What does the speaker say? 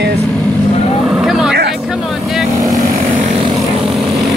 Come on, Nick. Come on, Nick.